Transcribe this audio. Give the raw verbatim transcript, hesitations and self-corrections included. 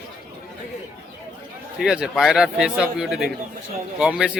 ঠিক আছে, পায়রার face of beauty দেখে নিন। কম বেশি।